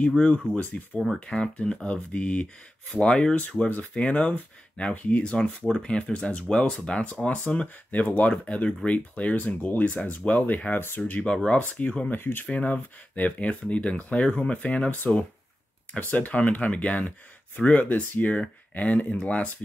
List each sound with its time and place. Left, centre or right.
0.2 s speech: left
12.1 s speech: left
12.4 s speech: left